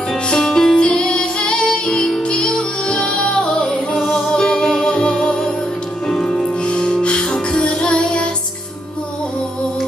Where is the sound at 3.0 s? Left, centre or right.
Left.